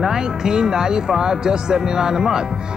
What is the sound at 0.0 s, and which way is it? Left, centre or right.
Speech, centre.